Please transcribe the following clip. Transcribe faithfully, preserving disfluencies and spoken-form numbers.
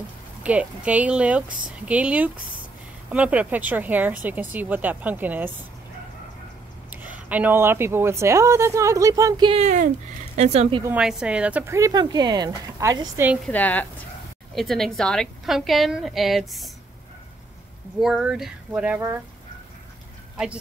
Gay Lux, Gay Lux. I'm gonna put a picture here so you can see what that pumpkin is. I know a lot of people would say, oh, that's an ugly pumpkin. And some people might say, that's a pretty pumpkin. I just think that it's an exotic pumpkin. It's word, whatever. I just